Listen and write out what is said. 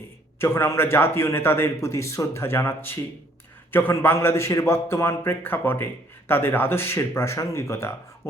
যখন আমরা জাতীয় নেতাদের প্রতি শ্রদ্ধা জানাচ্ছি, যখন বাংলাদেশের বর্তমান প্রেক্ষাপটে তাদের আদর্শের প্রাসঙ্গিকতা।